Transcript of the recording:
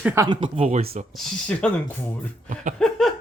하는 거 보고 있어. 치실하는 구울.